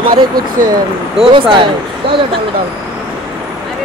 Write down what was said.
हमारे कुछ दोस्त आए। डालो डालो डालो।